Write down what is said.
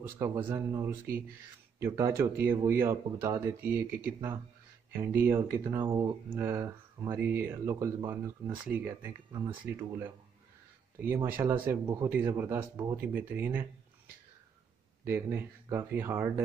उसका वज़न और उसकी जो टच होती है वही आपको बता देती है कि कितना हैंडी है और कितना वो हमारी लोकल ज़बान में उसको नस्ली कहते हैं, कितना नस्ली टूल है वो। तो ये माशाल्लाह से बहुत ही ज़बरदस्त, बहुत ही बेहतरीन है, देखने काफ़ी हार्ड।